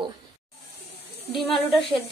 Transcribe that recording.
ডিম আলুটা সেদ্ধ।